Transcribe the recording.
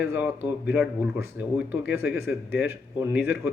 যাওয়া তো বিরাট ভুল করছে। ওই তো গেছে গেছে দেশ ও নিজের।